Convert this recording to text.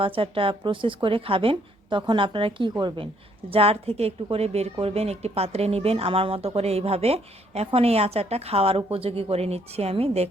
আচারটা প্রসেস করে খাবেন তখন আপনারা কি করবেন, জার থেকে একটু করে বের করবেন, একটি পাত্রে নেবেন আমার মতো করে এইভাবে। এখন এই আচারটা খাওয়ার উপযোগী করে নিচ্ছি আমি।